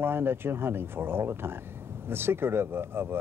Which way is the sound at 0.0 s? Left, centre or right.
Right.